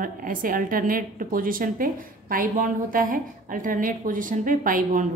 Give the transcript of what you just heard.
ऐसे alternate position पे pi bond होता है, अल्टरनेट पोजीशन पे पाई बॉन्ड।